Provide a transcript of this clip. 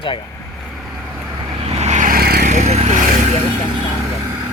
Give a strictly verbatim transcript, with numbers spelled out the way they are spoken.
জায়গা। এই হচ্ছে দেবস্থান।